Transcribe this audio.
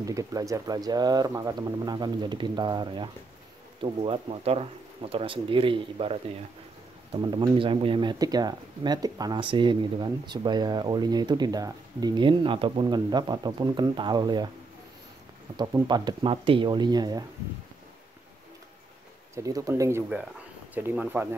Sedikit belajar-belajar, maka teman-teman akan menjadi pintar ya. Itu buat motornya sendiri ibaratnya ya. Teman-teman misalnya punya matic ya, matic panasin gitu kan, supaya olinya itu tidak dingin ataupun ngendap ataupun kental ya, ataupun padat mati olinya ya. Jadi itu penting juga. Jadi manfaatnya.